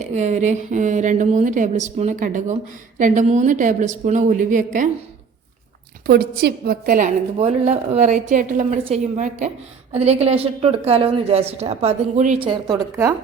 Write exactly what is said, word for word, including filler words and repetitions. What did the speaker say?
ഒരു രണ്ട് മൂന്ന് ടേബിൾ സ്പൂണ് കടുകും രണ്ട് മൂന്ന് ടേബിൾ സ്പൂണ് ഉലുവയൊക്കെ പൊടിച്ച് വെക്കലാണ്. ഇതുപോലുള്ള വെറൈറ്റി ആയിട്ട് നമ്മൾ ചെയ്യുമ്പോഴൊക്കെ അതിലേക്ക് ലേശം ഇട്ട് കൊടുക്കാമല്ലോ എന്ന് വിചാരിച്ചിട്ട് അപ്പോൾ അതും കൂടി ചേർത്ത് കൊടുക്കുക.